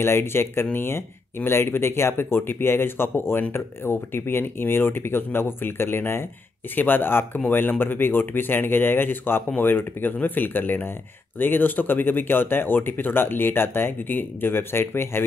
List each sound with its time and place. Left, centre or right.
0.0 s speech: left
6.7 s speech: left